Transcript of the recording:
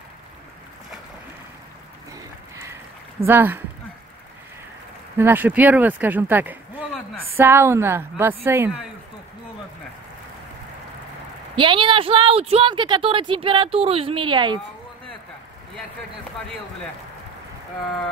За наша первая, скажем так, холодно. Сауна, бассейн. Отвечаю, что холодно. Я не нашла утенка, который температуру измеряет. А вон это, я сегодня смотрел, бля.